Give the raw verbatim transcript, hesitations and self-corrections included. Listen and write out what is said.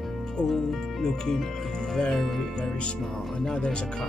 All looking very, very smart. I know there's a cut.